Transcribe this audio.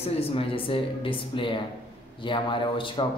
इसमें जैसे डिस्प्ले है, ये हमारे वॉच का।